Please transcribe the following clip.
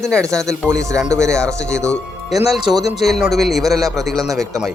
ഇതിന്റെ അടിസ്ഥാനത്തിൽ പോലീസ് രണ്ടുപേരെ അറസ്റ്റ് ചെയ്തു. എന്നാൽ ചോദ്യം ചെയ്യലിനൊടുവിൽ ഇവരല്ല പ്രതികളെന്ന് വ്യക്തമായി.